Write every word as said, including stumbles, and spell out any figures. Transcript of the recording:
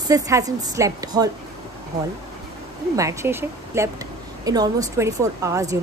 Sis hasn't slept. Hall. Hall? Are you mad, Sheshe? Slept in almost twenty-four hours, you know.